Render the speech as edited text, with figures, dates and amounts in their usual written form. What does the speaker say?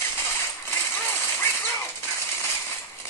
Regroup! Regroup!